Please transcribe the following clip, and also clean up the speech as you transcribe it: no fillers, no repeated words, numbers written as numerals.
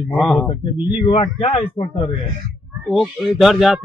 हो सकती है। बिजली विभाग क्या इस पर कर रहे हैं? वो इधर जाते।